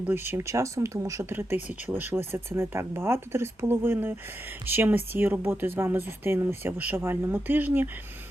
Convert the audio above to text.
Найближчим часом, тому що 3000 лишилося, це не так багато, 3,5. Ще ми з цією роботою з вами зустрінемося в вишивальному тижні.